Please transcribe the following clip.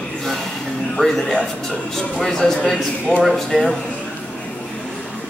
Breathe it out for 2. Squeeze those pecs, 4 reps down.